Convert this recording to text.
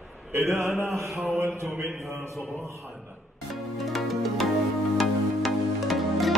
إذا أنا حاولت منها صباحا.